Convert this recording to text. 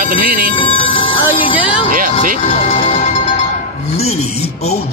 The Mini. Oh, you do? Yeah, see? Mini.